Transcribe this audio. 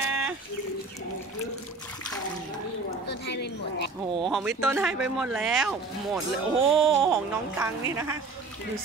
ต้นให้ไปหมดแล้ว โอ้โหของพี่ต้นให้ไปหมดแล้ว หมดเลย โอ้โหของน้องตังนี่นะคะดู